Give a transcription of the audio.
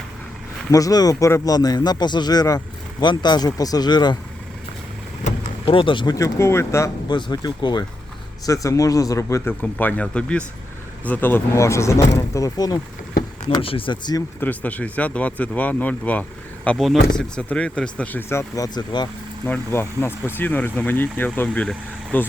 Можливо, переобладнання на пасажира, вантажу пасажира, продаж готівковий та безготівковий. Все це можна зробити в компанії «Автобіз», зателефонувавши за номером телефону 067 360 22 02 або 073 360 22 02. У нас постійно різноманітні автомобілі. До